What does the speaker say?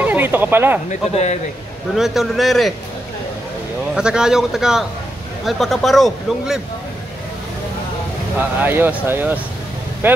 Rito ka pala. Opo. Donito Donaire. Ayun. At saka yung taga Alpha Kaparo, long live. Ah, ayos, ayos. Pero